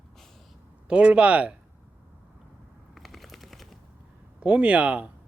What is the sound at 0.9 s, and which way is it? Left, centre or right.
Speech, centre.